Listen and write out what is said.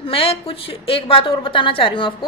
मैं कुछ एक बात और बताना चाह रही हूँ आपको।